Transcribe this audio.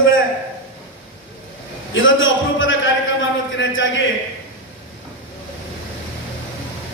ಇದೊಂದು ಅಪರೂಪದ ಕಾರ್ಯಕ್ರಮ ಅನ್ನೋದಕ್ಕಿಂತ ಹೆಚ್ಚಾಗಿ.